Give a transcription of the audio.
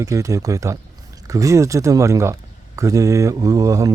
대꾸했다. 그것이 어쨌든 말인가. 그녀의 우아함.